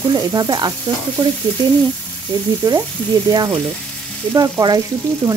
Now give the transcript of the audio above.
এভাবে আস্তে আস্তে করে কেটে নিয়ে এর ভিতরে দিয়ে দেওয়া হলো। এবার কড়াইশুঁটি, ধনে।